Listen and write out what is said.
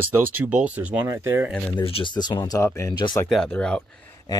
Just those two bolts, there's one right there, and then there's just this one on top, and just like that, they're out.